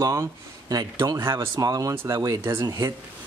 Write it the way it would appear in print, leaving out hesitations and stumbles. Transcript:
Long, and I don't have a smaller one, so that way it doesn't hit.